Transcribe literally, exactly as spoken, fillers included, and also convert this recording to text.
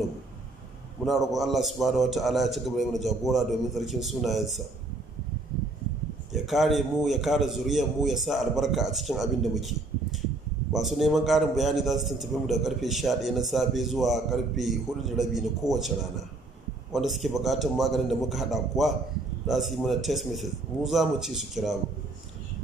Muna roƙon Allah subhanahu wata'ala ya ci gaba da mana jagora domin tsarkin sunayensa, ya kare mu, ya kare zuriyar mu, ya sa albarka a cikin abin da muke. Masu neman ƙarin bayani za su tuntuɓe mu da ƙarfe sha ɗaya na safe zuwa ƙarfe huɗu da rabi na kowace rana. Wanda suke buƙatar maganin da muka haɗa kuwa za su yi mana text message, mu za mu ce su kira mu.